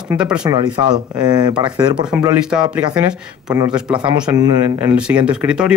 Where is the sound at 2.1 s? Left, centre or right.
Centre.